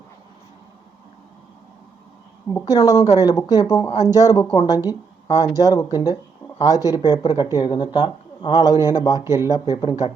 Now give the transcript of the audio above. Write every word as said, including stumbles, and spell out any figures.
ബുക്കിനുള്ള നമുക്കറിയാലോ, ബുക്കിനിപ്പം അഞ്ചാറ് ബുക്കുണ്ടെങ്കിൽ ആ അഞ്ചാറ് ബുക്കിന്റെ ആദ്യത്തെ ഒരു പേപ്പർ കട്ട് ചെയ്തെടുക്കുക. എന്നിട്ട് ആ അളവിന് തന്നെ ബാക്കി എല്ലാ പേപ്പറും കട്ട്.